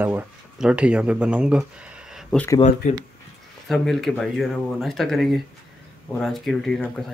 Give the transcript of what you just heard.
हुआ पराठे यहाँ पे बनाऊँगा, उसके बाद फिर सब मिल के भाई जो है ना वो नाश्ता करेंगे। और आज की रूटीन आपके साथ।